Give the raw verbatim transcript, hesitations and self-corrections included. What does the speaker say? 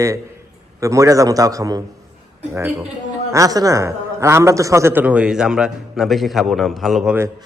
মইরা যাবো তাও খামু, এরকম আছে না? আর আমরা তো সচেতন হই যে আমরা না বেশি খাবো না, ভালোভাবে।